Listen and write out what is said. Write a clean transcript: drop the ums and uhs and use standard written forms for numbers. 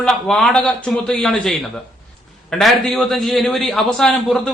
വാടക ചുമത്തുകയാണ് ചെയ്യുന്നത്. 2025 ജനുവരി അവസാനം പുറത്തു.